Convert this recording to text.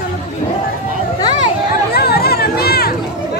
ஏய், அப்படிதான் வர ரம்யா.